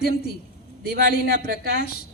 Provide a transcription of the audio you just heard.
માધ્યમથી દિવાળીના પ્રકાશ.